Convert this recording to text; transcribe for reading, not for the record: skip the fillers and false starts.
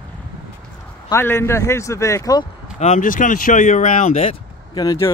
Hi Linda, here's the vehicle. I'm just going to show you around it. Going to do